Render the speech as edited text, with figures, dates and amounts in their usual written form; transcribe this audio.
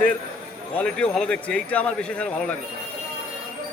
কোয়ালিটিও ভালো দেখছি, এইটা আমার বিশেষ আরো ভালো লাগলো।